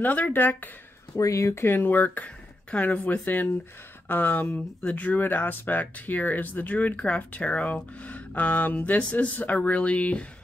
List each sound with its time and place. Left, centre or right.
0.0 s speech: left
1.1 s speech: left